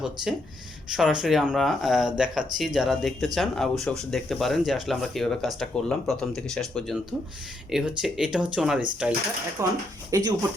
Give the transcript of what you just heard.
হচ্ছে সরাসরি আমরা দেখাচ্ছি, যারা দেখতে চান অবশ্যই অবশ্যই দেখতে পারেন যে আসলে আমরা কীভাবে কাজটা করলাম প্রথম থেকে শেষ পর্যন্ত। এটা হচ্ছে ওনার স্টাইলটা। এখন এই যে উপর।